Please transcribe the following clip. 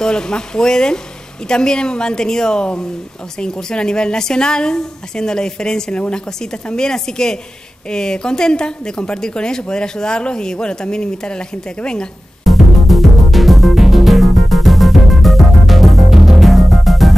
Todo lo que más pueden. Y también hemos mantenido, o sea, incursión a nivel nacional, haciendo la diferencia en algunas cositas también, así que contenta de compartir con ellos, poder ayudarlos y bueno, también invitar a la gente a que venga.